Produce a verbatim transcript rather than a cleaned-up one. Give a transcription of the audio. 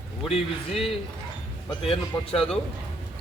ಉಡಿ ವಿಜಿ ಮತ್ತು ಏನು ಪಕ್ಷ ಅದು?